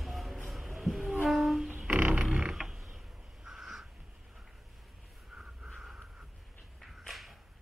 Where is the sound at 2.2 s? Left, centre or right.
Right.